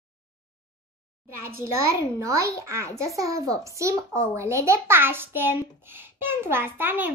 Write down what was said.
Dragilor, noi azi o să vopsim ouăle de Paște. Pentru asta ne